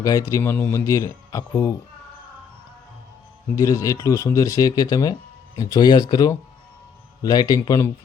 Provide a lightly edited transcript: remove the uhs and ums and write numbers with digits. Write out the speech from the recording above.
ગાયત્રીમાનું મંદિર, આખું મંદિર જ એટલું સુંદર છે કે તમે જોયા જ કરો. લાઇટિંગ પણ.